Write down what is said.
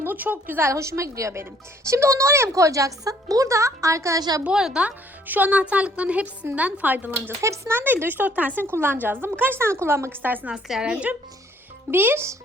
Bu çok güzel. Hoşuma gidiyor benim. Şimdi onu oraya mı koyacaksın? Burada arkadaşlar bu arada şu anahtarlıkların hepsinden faydalanacağız. Hepsinden değil de 3-4 tanesini kullanacağız, değil mi? Kaç tane kullanmak istersin Aslı Yaren'cim? Bir.